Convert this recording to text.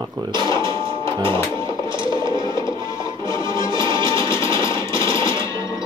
كويس. تمام.